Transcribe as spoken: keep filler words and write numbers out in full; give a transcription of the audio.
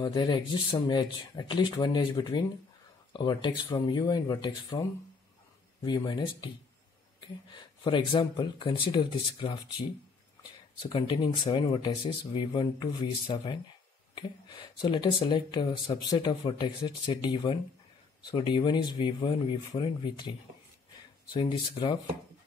Uh, there exists some edge, at least one edge between a vertex from U and vertex from V minus D. Okay. For example, consider this graph G, so containing seven vertices V one to V seven. Okay. So let us select a subset of vertices, say D one. So D one is V one, V four and V three. So in this graph,